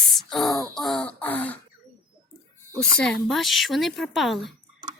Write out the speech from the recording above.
О, о, о. Усе, бачиш, вони пропали.